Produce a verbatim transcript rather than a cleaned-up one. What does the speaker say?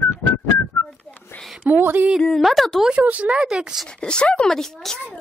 もういい、まだ投票しないで、最後まで。